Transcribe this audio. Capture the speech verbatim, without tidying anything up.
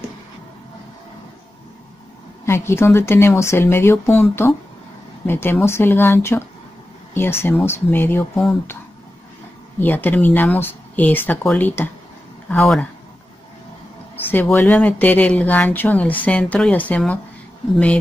Aquí donde tenemos el medio punto, metemos el gancho y hacemos medio punto. Y ya terminamos esta colita. Ahora se vuelve a meter el gancho en el centro y hacemos medio.